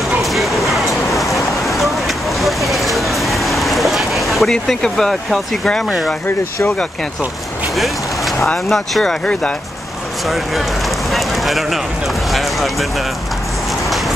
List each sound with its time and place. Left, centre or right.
0.2 s a sound: centre
7.7 s vehicle: centre
8.6 s speech: centre
10.2 s speech: centre
11.1 s a sound: centre
12.3 s speech: centre
13.8 s music: centre